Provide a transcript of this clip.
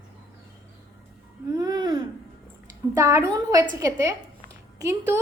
দারুণ হয়েছে খেতে, কিন্তু।